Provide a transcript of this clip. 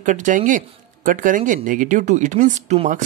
Cut जाएंगे, cut करेंगे -2, it means 2 marks.